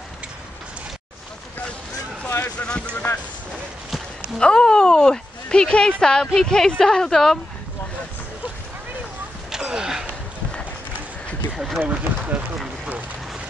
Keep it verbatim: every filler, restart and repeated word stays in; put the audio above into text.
Oh, P K style, P K style, Dom. Okay, we're just uh, filming the short.